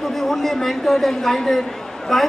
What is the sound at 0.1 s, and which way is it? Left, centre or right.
A man's voice, centre.